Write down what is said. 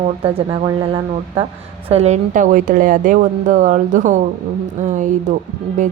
ನೋಡ್ತಾ, ಜನಗಳನ್ನೆಲ್ಲ ನೋಡ್ತಾ ಸೈಲೆಂಟಾಗಿ ಹೋಯ್ತಾಳೆ. ಅದೇ ಒಂದು ಅವಳದು ಇದು.